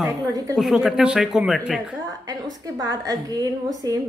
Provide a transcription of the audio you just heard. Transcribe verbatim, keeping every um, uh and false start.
Psychological उसको कहते हैं साइकोमेट्रिक। लगा। एंड उसके बाद अगेन वो सेम।